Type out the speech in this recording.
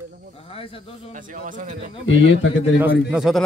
Ajá, esas dos son. Así vamos a hacer. ¿Y esta que te digo? Nosotros.